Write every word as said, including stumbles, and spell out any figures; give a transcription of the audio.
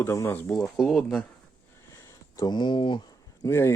Погода в нас була холодна, тому, ну, я.